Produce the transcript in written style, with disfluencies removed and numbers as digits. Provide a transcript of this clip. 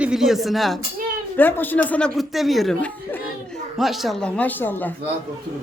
Biliyorsun ha. Ben boşuna sana kurt demiyorum. Maşallah maşallah. Rahat oturun.